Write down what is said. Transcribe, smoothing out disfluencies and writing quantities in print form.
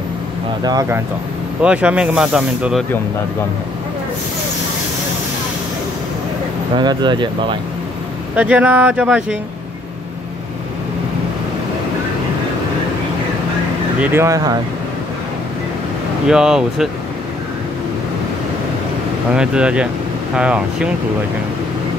啊，大家赶紧走。我下面个嘛，咱们多多点我们大家关注。咱下次再见，拜拜。再见啦，茭白星。以及另外一台1254，咱们下次再见，开往新竹的线。